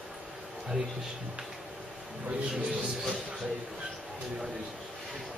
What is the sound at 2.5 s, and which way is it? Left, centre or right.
Speech, centre.